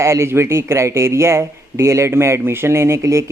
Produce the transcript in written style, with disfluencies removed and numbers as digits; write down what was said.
Eligibility criteria है DElEd में admission लेने के लिए।